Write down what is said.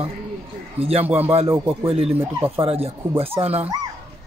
Ni jambo ambalo kwa kweli limetupa faraja kubwa sana.